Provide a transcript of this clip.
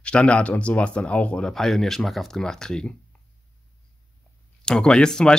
Standard und sowas dann auch oder Pioneer schmackhaft gemacht kriegen. Aber guck mal, hier ist zum Beispiel.